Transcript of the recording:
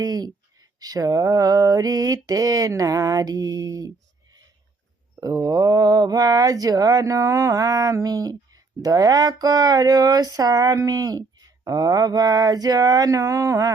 সরিতে নারী। অভাজন আমি, দয়া করো স্বামী, অভাজন।